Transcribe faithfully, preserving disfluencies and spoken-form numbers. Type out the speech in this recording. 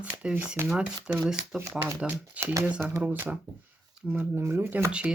вісімнадцяте листопада. Чи є загроза мирним людям, чи є